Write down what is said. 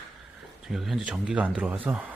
지금 여기 현재 전기가 안 들어와서.